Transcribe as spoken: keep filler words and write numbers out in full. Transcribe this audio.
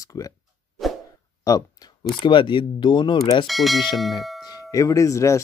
Square. अब उसके बाद ये दोनों रेस्ट पोजीशन में, if it is rest.